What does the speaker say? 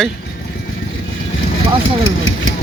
5 টাকা।